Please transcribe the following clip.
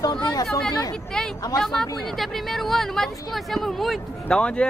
Sombrinha, é o melhor que tem, é o mais bonito, é primeiro ano, mas esculachamos muito. Da onde é?